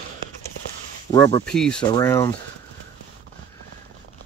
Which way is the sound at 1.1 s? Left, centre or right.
Centre.